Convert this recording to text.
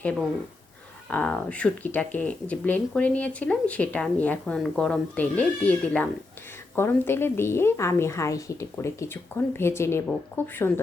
এবং শুটকিটাকে যে ব্লেন্ড করে নিয়েছিলাম সেটা আমি এখন গরম তেলে দিয়ে দিলাম। গরম তেলে দিয়ে আমি হাই হিটে করে কিছুক্ষণ ভেজে নেব। খুব সুন্দর।